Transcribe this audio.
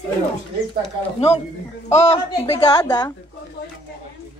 Eita, cara. Não. Oh, obrigada.